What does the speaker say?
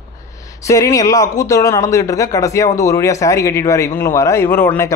சரின்னு எல்லா கூத்தரோடும் நடந்துகிட்டு இருக்க கடைசியாக வந்து ஒரு வழியாக சாரி கட்டிட்டு வர இவங்களும் வர இவர் உடனே.